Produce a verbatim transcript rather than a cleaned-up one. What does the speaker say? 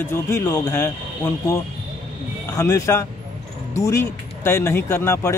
जो भी लोग हैं उनको हमेशा दूरी तय नहीं करना पड़े।